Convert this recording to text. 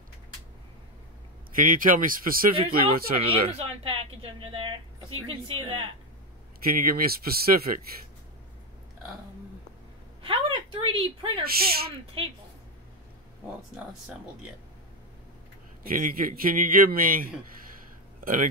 Can you tell me specifically what's under there? There's also an Amazon package under there, so you can see that. Can you give me a specific? How would a 3D printer fit on the table? Well, it's not assembled yet. Can you give me an